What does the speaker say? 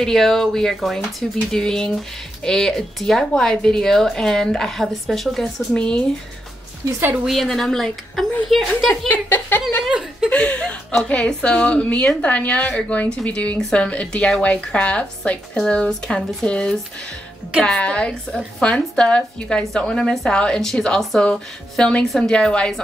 Video, we are going to be doing a DIY video, and I have a special guest with me. You said we, and then I'm like, I'm right here, I'm down here. Hello. Okay, so me and Tanya are going to be doing some DIY crafts like pillows, canvases, bags, fun stuff. You guys don't want to miss out. And she's also filming some DIYs.